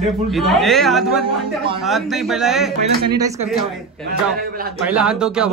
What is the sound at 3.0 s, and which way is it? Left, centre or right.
Speech, centre.